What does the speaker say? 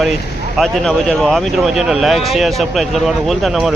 આજના બજારમાં. આ મિત્રો, channel like, share, subscribe કરવાનું ભૂલતા ન. અમારો.